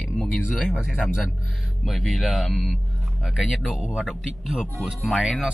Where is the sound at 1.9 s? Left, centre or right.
Centre.